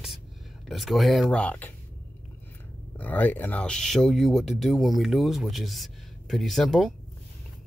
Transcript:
Let's go ahead and rock. All right, and I'll show you what to do when we lose, which is pretty simple.